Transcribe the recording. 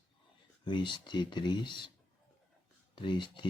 20થી 30, 30થી.